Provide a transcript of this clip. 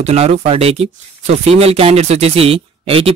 అవుతున్నారు పర్ డేకి. So female candidates వచ్చేసి 80.